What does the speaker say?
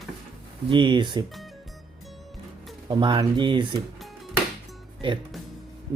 20 ประมาณ 21